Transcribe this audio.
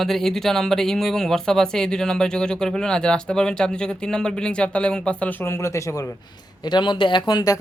আমাদের এই দুটা নাম্বারে ইমো এবং হোয়াটসঅ্যাপ আছে, এই দুটো নাম্বারে যোগাযোগ করে ফেলবেন। আর যারা আসতে পারবেন চাঁদনি চকের 3 নম্বর বিল্ডিং 4তলা এবং 5তলা শোরুমগুলোতে এসে পড়বেন। এটার মধ্যে এখন দেখা।